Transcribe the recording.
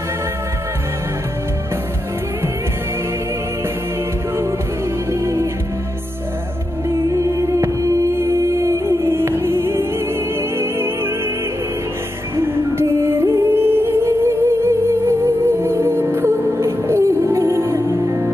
Diriku kini sendiri. Diriku kini.